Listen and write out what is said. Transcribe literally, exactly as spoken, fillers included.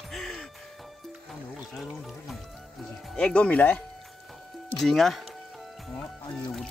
एक दो मिला है झींगा।